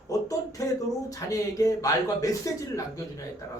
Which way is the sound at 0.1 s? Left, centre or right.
Left.